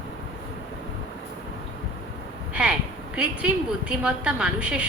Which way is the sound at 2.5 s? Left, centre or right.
Centre.